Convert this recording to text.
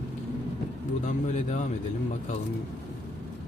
Buradan böyle devam edelim bakalım.